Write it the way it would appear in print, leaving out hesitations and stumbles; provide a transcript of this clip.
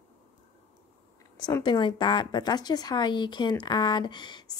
Something like that. But that's just how you can add